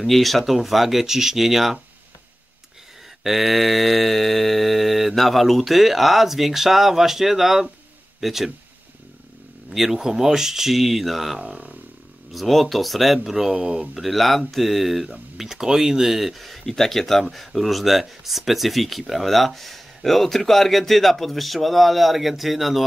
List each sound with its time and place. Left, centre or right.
0.0 s speech: centre
3.3 s speech: centre
9.7 s speech: centre
11.3 s speech: centre
12.3 s speech: centre
13.9 s speech: centre